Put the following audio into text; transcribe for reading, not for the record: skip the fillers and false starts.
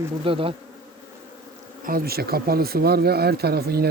Burada da az bir şey kapalısı var ve her tarafı yine.